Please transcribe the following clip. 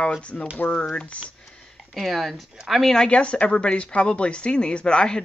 And the words. And I mean, I guess everybody's probably seen these, but I had